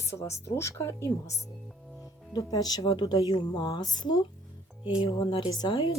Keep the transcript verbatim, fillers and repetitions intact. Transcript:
Сова стружка і масло. До печива додаю масло, я його нарізаю.